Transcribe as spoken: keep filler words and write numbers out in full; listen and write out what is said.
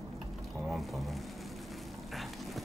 Tamam tamam.